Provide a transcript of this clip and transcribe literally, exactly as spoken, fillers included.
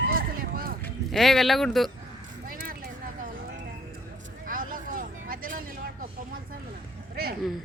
ఏ వెళ్ళకూడదు. మధ్యలో నిలబడుకో, కొమ్మల సందున. ఉమ్.